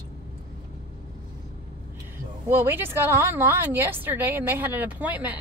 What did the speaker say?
So. Well, we just got online yesterday and they had an appointment.